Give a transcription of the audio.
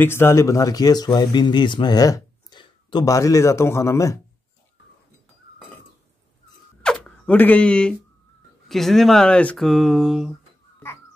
Mix दाल ही बना रखी है, सोयाबीन भी इसमें है, तो बाहर ही ले जाता हूँ खाना मैं। उठ गई, किसने मारा इसको?